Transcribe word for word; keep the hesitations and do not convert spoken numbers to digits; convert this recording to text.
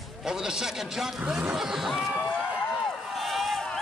Over the second jump.